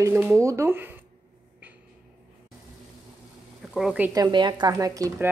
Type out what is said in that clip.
No mudo. Eu coloquei também a carne aqui para